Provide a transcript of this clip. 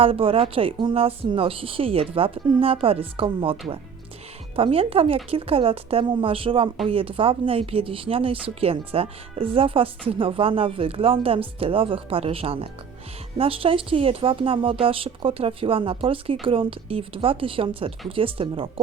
Albo raczej u nas nosi się jedwab na paryską modłę. Pamiętam, jak kilka lat temu marzyłam o jedwabnej, bieliźnianej sukience, zafascynowana wyglądem stylowych paryżanek. Na szczęście jedwabna moda szybko trafiła na polski grunt i w 2020 roku.